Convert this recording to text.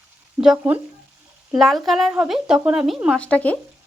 যখন লাল কালার হবে তখন আমি মাছটাকে